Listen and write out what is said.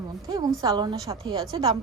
মধ্যে এবং সালোয়ারের সাথেই আছে। দাম।